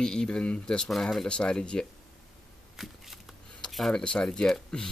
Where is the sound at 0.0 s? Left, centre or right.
Left.